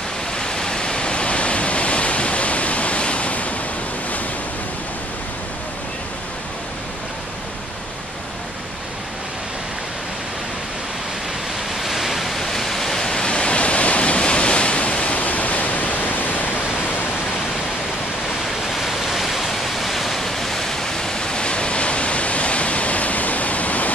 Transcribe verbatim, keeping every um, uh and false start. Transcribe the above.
(no speech)